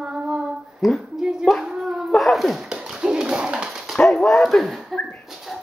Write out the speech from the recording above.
What happened? Hey, what happened?